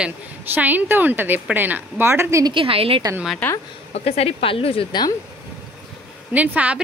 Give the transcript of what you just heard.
షైన్తో ఉంటుంది ఎప్పుడైనా. బార్డర్ దీనికి హైలైట్ అనమాట. ఒకసారి పళ్ళు చూద్దాం. నేను ఫ్యాబ్రిక్.